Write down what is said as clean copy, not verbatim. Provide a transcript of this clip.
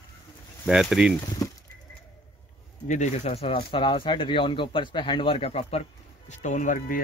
बेहतरीन। ये देखिए सर, सरारा सेट रियॉन के ऊपर, इस पर हैंड वर्क है, proper stone work भी है।